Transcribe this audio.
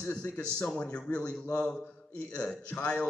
To think of someone you really love, a child.